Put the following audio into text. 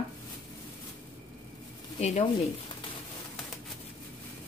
ele ao meio.